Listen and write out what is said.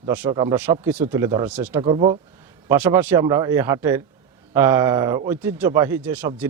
দর্শক, আমরা সব কিছু তুলে ধরার চেষ্টা করব। পাশাপাশি আমরা এই হাটের ঐতিহ্যবাহী যেসব